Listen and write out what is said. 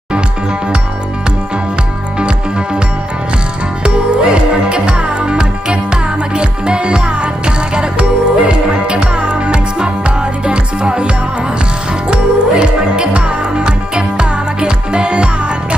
Ooh, ma che va, ma che va, ma che bella. Can I get a ooh, ma che va, makes my body dance for ya. Ooh, ma che va, ma che va, ma che bella.